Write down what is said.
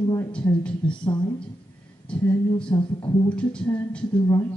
Right toe to the side. Turn yourself a quarter turn to the right.